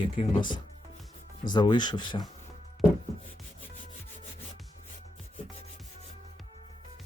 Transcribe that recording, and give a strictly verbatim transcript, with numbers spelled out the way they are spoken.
Який у нас залишився.